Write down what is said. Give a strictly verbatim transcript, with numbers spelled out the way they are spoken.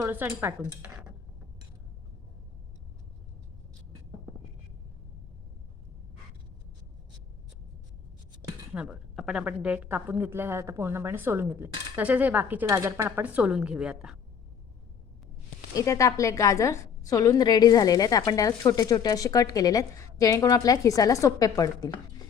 थोडंसं आणि पाटून. हा बघ, आपण आपण देठ कापून घेतले आहे, आता पूर्णपणे सोलून घेतले. तसेच हे बाकीचे गाजर पण आपण सोलून घेऊया आता. इथे आता आपले गाजर सोलून रेडी झालेले आहेत. आपण त्याला छोटे छोटे असे कट केलेले आहेत, जेणेकरून आपल्या खिसाला सोपे पडतील.